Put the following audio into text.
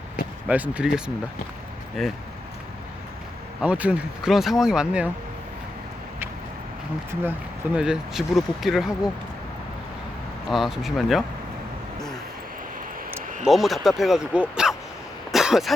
말씀드리겠습니다. 예. 아무튼 그런 상황이 왔네요. 아무튼간 저는 이제 집으로 복귀를 하고, 아, 잠시만요. 너무 답답해가지고.